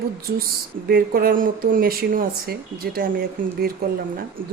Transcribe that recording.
Juice বের করার মতো মেশিনও আছে, যেটা আমি এখন বের করলাম না।